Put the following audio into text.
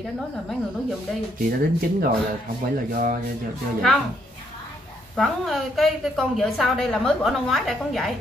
Đó nói là mấy người nói giùm đi. Chị đã đính chính rồi là không phải là do vậy. Không. Vẫn cái con vợ sau đây là mới bỏ năm ngoái đây cũng vậy.